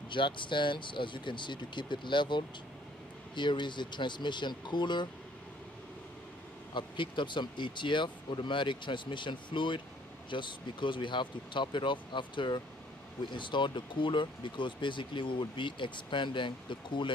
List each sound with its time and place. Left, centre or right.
0.1 s speech: left
6.7 s speech: left